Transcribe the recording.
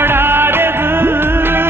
ನೋಡಾದೆವು.